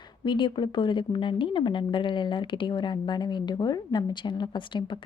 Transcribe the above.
வீடியோக்குள்ளே போகிறதுக்கு முன்னாடி நம்ம நண்பர்கள் எல்லாருக்கிட்டேயும் ஒரு அன்பான வேண்டுகோள், நம்ம சேனலை ஃபஸ்ட் டைம்.